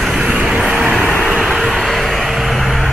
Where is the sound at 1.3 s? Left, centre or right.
Centre.